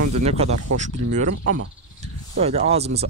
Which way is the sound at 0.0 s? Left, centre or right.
Centre.